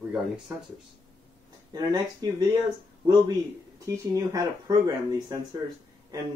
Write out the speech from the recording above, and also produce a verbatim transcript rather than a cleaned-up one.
regarding sensors. In our next few videos, we'll be teaching you how to program these sensors and